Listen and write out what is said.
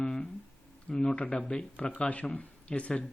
170, Prakasam.